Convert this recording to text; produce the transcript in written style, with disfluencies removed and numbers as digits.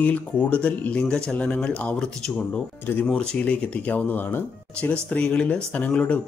കൂടുതൽ ലിംഗചലനങ്ങൾ ആവർത്തിച്ചുകൊണ്ടോ രതിമൂർച്ചയിലേക്ക് എത്തിക്കാവുന്നതാണ്. ചില സ്ത്രീകളിൽ സ്തനങ്ങളുടെ